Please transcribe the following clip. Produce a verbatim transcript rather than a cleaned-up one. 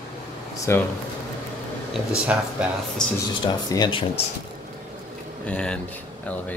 So you have this half bath. This is just off the entrance and elevator.